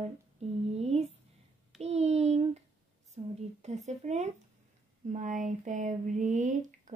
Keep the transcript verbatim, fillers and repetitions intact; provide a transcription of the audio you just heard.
Is pink. શું read થશે, friends? My favourite.